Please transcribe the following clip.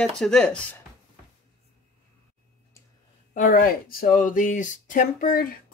Get to this. All right, so these tempered